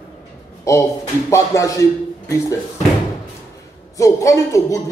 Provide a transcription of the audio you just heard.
Of the partnership business. So coming to goodwill.